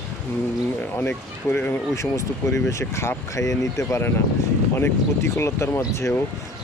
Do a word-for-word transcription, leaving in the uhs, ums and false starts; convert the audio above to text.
অনেক ওই সমস্ত পরিবেশে খাপ খাইয়ে নিতে পারে না। অনেক প্রতিকূলতার মাঝেও।